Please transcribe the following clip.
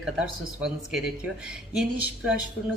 Kadar susmanız gerekiyor. Yeni iş başvurunuz.